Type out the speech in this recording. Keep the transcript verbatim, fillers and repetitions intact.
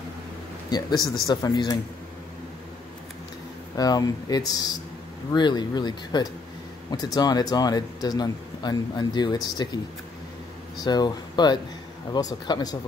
Yeah, this is the stuff I'm using. Um, it's really, really good. Once it's on, it's on. It doesn't un un undo. It's sticky. So, but I've also cut myself a